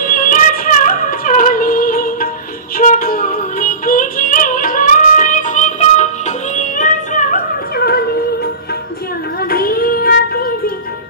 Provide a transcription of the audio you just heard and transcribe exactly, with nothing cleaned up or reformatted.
গিয়াছ চলে, স্বপনে কি যে হয়েছি তাই গিয়াছ চলে, জাগিয়া।